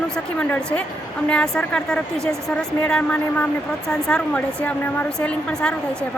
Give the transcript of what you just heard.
સખી મંડળ છે. અમને આ સરકાર તરફથી જે સરસ મેળામાં ને એમાં અમને પ્રોત્સાહન સારું મળે છે. અમને અમારું સેલિંગ પણ સારું થાય છે.